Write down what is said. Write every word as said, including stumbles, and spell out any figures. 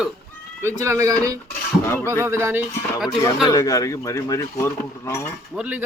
పెంచులన్న కానీ, ప్రసాద్ కానీ, ప్రతి ఒక్కరు కాబట్టి ఎమ్మెల్యే గారికి మరీ మరీ కోరుకుంటున్నాము. మురళి.